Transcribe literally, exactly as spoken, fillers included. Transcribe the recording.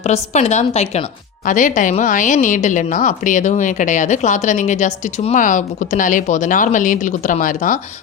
Press பண்ணி தான் தைக்கணும். அதே டைமு அயன் நீடில்னா அப்படி எதுவுமே கிடையாது. கிளாத்தில் நீங்கள் ஜஸ்ட்டு சும்மா குத்துனாலே போதும், நார்மல் நீடில் குத்துற மாதிரி தான்.